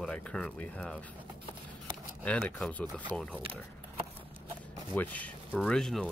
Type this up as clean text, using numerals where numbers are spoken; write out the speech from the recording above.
What I currently have. And it comes with the phone holder, which originally